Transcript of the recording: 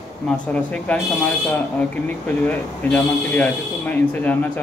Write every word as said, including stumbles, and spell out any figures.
माशाअल्लाह से एक क्लाइंट हमारे साथ क्लिनिक पर जो है हिजामा के लिए आए थे, तो मैं इनसे जानना चाह।